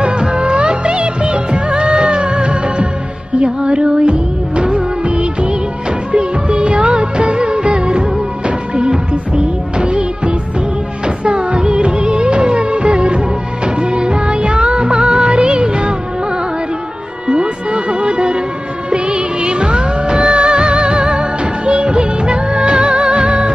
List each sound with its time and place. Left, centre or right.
0.3 s music of bollywood: right
3.3 s music: right
4.1 s music of bollywood: right
6.1 s music: right
11.2 s music of bollywood: right
13.7 s music: right
17.3 s a sound: right
18.9 s music: right